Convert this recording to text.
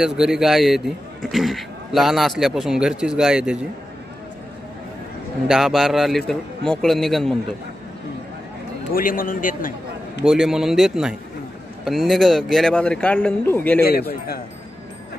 घरी गाय आहे ती, लहान असल्यापासून घरचीच गाय आहे त्याची. 10-12 लिटर मोकळं निघन म्हणतो. बोली म्हणून देत नाही. बोली म्हणून देत नाही, पण निघ गेल्या बाजारी काढलं ना तू गेल्या वेळेस. हा.